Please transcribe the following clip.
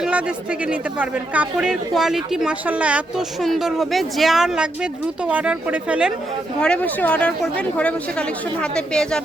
বাংলাদেশ থেকে নিতে পারবেন। কাপড়ের কোয়ালিটি মাশাআল্লাহ এত সুন্দর হবে, যে আর লাগবে দ্রুত অর্ডার করে ফেলেন। ঘরে বসে অর্ডার করবেন, ঘরে বসে কালেকশন হাতে পেয়ে যাবেন।